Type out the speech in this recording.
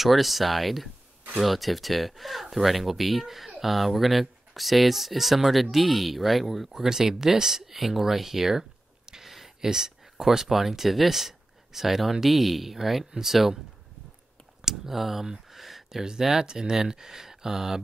Shortest side relative to the right angle B, we're going to say it's similar to D, right? We're going to say this angle right here is corresponding to this side on D, right? And so there's that. And then